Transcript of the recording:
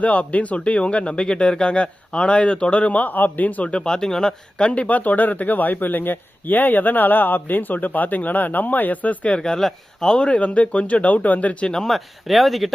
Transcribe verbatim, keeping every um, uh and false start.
அப்படின்னு சொல்லிட்டு இவங்க நம்பிக்கிட்டு இருக்காங்க. ஆனா இது தொடருமா அப்படின்னு சொல்லிட்டு பாத்தீங்கன்னா கண்டிப்பா தொடரத்துக்கு வாய்ப்பு இல்லைங்க. ஏன் எதனால அப்படின்னு சொல்லிட்டு பாத்தீங்கன்னா நம்ம எஸ்எஸ்கே இருக்கார்ல, அவரு வந்து கொஞ்சம் டவுட் வந்துருச்சு நம்ம ரேவதி கிட்ட.